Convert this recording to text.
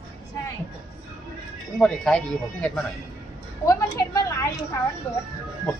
ใช่ มันบ่ได้ขายดีผมเพิ่งเฮ็ดมาหน่อย โอ้ยมันเห็นมาหลายอยู่ค่ะมันเบิด บ่